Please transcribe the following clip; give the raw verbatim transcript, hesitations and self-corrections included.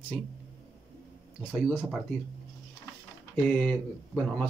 ¿Sí? Los ayudas a partir. Eh, bueno, más.